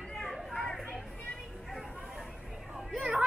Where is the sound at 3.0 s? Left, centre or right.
Right.